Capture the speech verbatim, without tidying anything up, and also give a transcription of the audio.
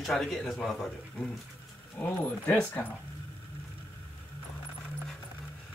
Try to get in this motherfucker. Mm. Oh, a discount.